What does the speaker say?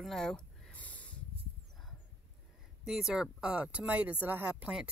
No. These are tomatoes that I have planted.